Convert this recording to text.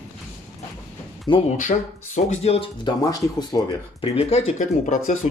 Но лучше сок сделать в домашних условиях. Привлекайте к этому процессу